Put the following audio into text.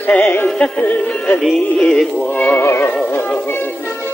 생각 그리고.